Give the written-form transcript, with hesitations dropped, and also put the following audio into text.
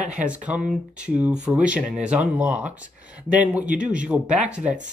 Has come to fruition and is unlocked, then what you do is you go back to that